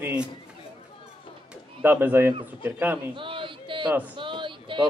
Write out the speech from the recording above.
Damy zajęte cukierkami. Czas gotowy.